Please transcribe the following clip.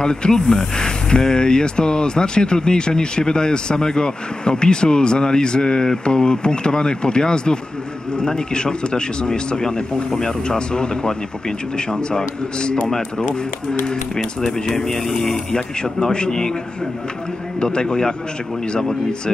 Ale trudne. Jest to znacznie trudniejsze niż się wydaje z samego opisu, z analizy punktowanych podjazdów. Na Nikiszowcu też jest umiejscowiony punkt pomiaru czasu, dokładnie po 5100 metrów, więc tutaj będziemy mieli jakiś odnośnik do tego, jak poszczególni zawodnicy